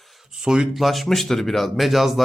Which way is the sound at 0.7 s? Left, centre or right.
Centre.